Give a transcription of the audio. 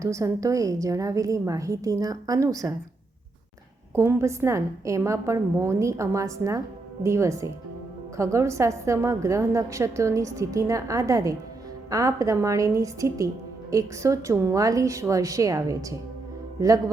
સંતોએ જણાવેલી માહિતીના અનુસાર કુંભ સ્નાન, એમાં પણ મૌની અમાસના દિવસે, ખગોળશાસ્ત્રમાં ગ્રહ નક્ષત્રોની સ્થિતિના આધારે આ પ્રમાણેની સ્થિતિ 144 વર્ષે આવે છે. લગભગ.